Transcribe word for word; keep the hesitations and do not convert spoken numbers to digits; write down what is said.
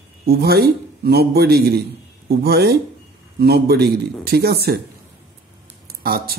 উভয় নব্বই ডিগ্রি, উভয় নব্বই ডিগ্রি, ঠিক আছে। আচ্ছা।